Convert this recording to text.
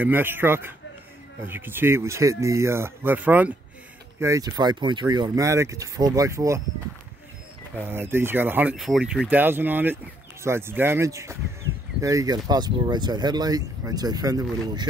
EMS truck. As you can see, it was hitting the left front. Okay, it's a 5.3 automatic. It's a 4x4. Thing's got 143,000 on it, besides the damage. Okay, you got a possible right side headlight, right side fender with a little